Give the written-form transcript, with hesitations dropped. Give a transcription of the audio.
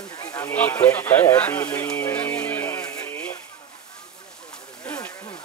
แข็งแต่ดีลี